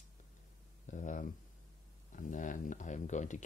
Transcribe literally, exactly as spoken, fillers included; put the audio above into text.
Um, and then I'm going to